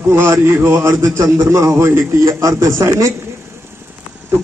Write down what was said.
कुंवारी हो, अर्ध चंद्रमा हो, एक ये अर्ध सैनिक। तो।